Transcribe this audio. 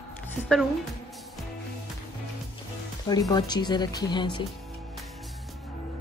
This is the room. थोड़ी बहुत चीज़ें रखी हैं ऐसी।